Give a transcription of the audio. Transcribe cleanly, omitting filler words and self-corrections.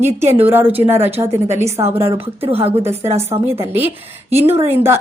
ನಿತ್ಯ ನೂರಾರು ಜನ, ರಜಾ ದಿನದಲ್ಲಿ ಸಾವಿರಾರು ಭಕ್ತರು ಹಾಗೂ ದಸರಾ ಸಮಯದಲ್ಲಿ 200ರಿಂದ